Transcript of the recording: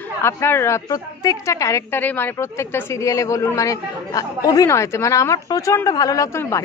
আপনার প্রত্যেকটা ক্যারেক্টারে, মানে প্রত্যেকটা সিরিয়ালে বলুন, মানে অভিনয়তে, মানে আমার প্রচণ্ড ভালো লাগতো। আমি বাড়ি।